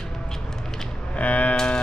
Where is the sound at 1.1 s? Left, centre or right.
Left.